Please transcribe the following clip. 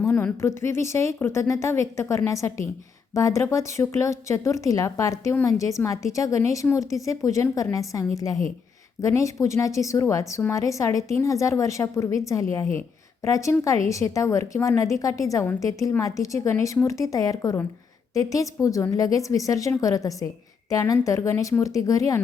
म्हणून पृथ्वीविषयी कृतज्ञता व्यक्त करण्यासाठी भाद्रपद शुक्ल चतुर्थीला पार्थिव म्हणजेच मातीच्या गणेश मूर्तीचे पूजन करण्यास सांगितले आहे. गणेश पूजनाची सुरुवात सुमारे 3500 वर्षापूर्वीच झाली आहे. प्राचीन काळी शेतावर किंवा नदीकाठी जाऊन तेथील मातीची गणेश मूर्ती तयार करून तेथेच पूजून लगेच विसर्जन करत असे. त्यानंतर गणेश मूर्ती घरी आणून.